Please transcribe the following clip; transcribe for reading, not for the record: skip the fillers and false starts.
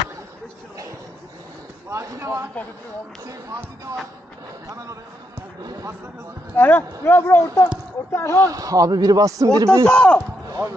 Fatih de var. Fatih de var. Hemen oraya. Erhan, bro bro orta. Orta Erhan. Abi biri bassın biri bir. Orta saha.